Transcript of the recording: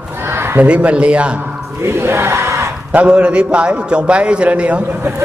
Na di ma lia. Ta bơ na di pai, chong pai chơ ni o.